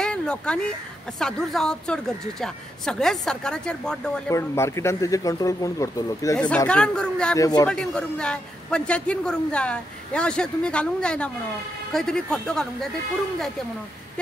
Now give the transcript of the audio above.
लोकांनी सादूर जावप चड गरजेचें आहा. सगळेच सरकाराचेर बोट दवरले. पण मार्केटान तेजे कंट्रोल कोण करतलो? कित्याक सरकारान करूंक जाय, मुन्सिपालिटीन करूंक जाय, पंचायतीन करूंक जाय. हे अशें तुमी घालूंक जायना म्हणून, खंय तरी खड्डो घालूंक जाय, ते पुरूंक जाय ते म्हणून.